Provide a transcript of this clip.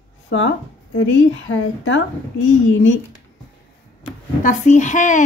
فرحتين. تصيحان.